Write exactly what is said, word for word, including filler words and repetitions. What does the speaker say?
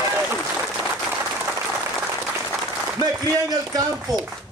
Me crié en el campo.